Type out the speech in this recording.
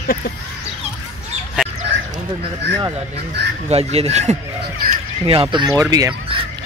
Guys ये देखें, यहाँ पर मोर भी है।